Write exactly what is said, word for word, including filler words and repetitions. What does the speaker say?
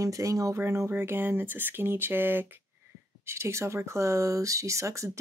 Thing over and over again. It's a skinny chick. She takes off her clothes. She sucks